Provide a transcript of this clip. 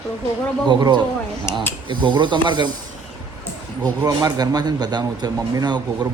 ઘોઘરો બહુ ઘોઘરો ઊંચો હોય. હા, એ ઘોઘરો તો અમારા ઘરમાં છે ને બધાનો છે. મમ્મીનો ઘોઘરો.